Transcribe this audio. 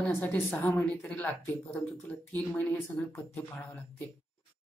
होण्यासाठी 6 महिने तरी लागतील, परंतु तुला 3 महिने हे सगळे पथ्य पाळावे लागतील.